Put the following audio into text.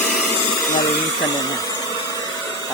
Nalinisan na niya.